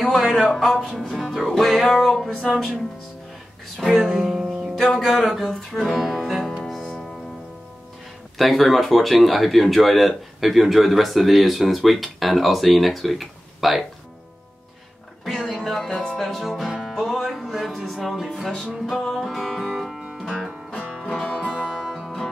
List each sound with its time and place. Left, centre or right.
0.0 s a sound: centre
0.5 s speech: centre
1.8 s music: centre
3.7 s speech: centre
4.2 s speech: centre
4.7 s speech: centre
6.6 s music: centre
8.4 s speech: centre
15.5 s music: centre
15.9 s music: centre
16.2 s music: centre
20.0 s music: centre
21.2 s music: left
21.7 s music: centre